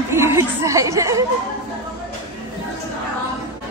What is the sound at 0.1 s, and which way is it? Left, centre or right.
Speech, centre.